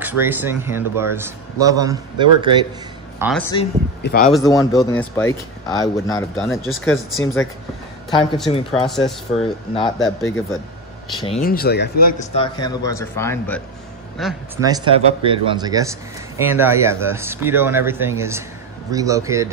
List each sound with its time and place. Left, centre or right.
0.0 s speech: centre
3.2 s speech: centre
4.0 s speech: left
4.3 s speech: centre
6.5 s a woman's voice: centre
8.8 s speech: centre
9.3 s speech: centre
11.4 s speech: left
12.2 s speech: centre
14.6 s speech: centre